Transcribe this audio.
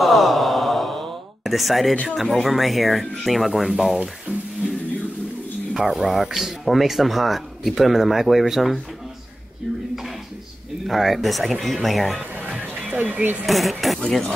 I decided I'm over my hair. Thinking about going bald. Hot rocks. What makes them hot? You put them in the microwave or something? All right, this, I can eat my hair. So greasy. Look at